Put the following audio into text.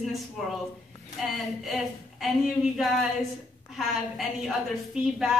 Business world. And if any of you guys have any other feedback,